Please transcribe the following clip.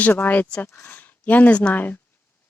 Вживається. Я не знаю.